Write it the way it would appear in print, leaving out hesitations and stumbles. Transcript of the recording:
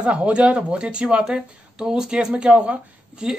ऐसा हो जाए तो बहुत ही अच्छी बात है। तो उस केस में क्या होगा कि